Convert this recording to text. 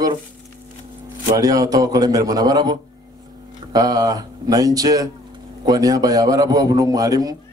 Igoro baria togokora emeremo na barabwo. Na inche kwa niaba ya barabwo buna omwalimu.